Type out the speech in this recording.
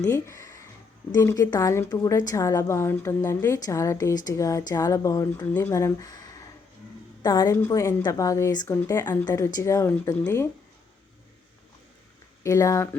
దీనికి తాలింపు కూడా చాలా బాగుంటుందండి. చాలా టేస్టీగా చాలా బాగుంటుంది. మనం తాలింపు ఎంత బాగా వేసుకుంటే అంత రుచిగా ఉంటుంది. ఇలా.